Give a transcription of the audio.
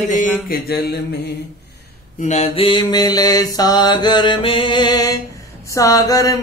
नदी के जल में, नदी मिले सागर में, सागर।